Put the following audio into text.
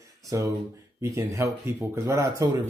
So we can help people. Because what I told her.